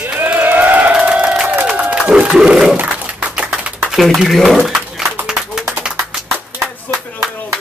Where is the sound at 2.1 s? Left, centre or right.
Centre.